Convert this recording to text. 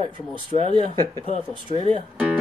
From Australia, Perth, Australia.